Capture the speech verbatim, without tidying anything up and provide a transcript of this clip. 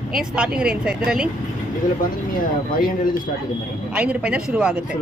ಏನು starting range sir ಇದರಲ್ಲಿ? ಇದರಲ್ಲಿ ಬಂದರೆ ನಿಮಗೆ five hundred start ಇದೆ ಮೇಡಮ್. ಐನೂರು ರೂಪಾಯಿಂದ ಶುರು ಆಗುತ್ತೆ.